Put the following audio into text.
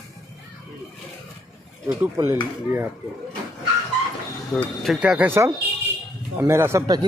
YouTube पर ले लिए आपको। तो ठीक ठाक है सब। अब मेरा सब पैकिंग।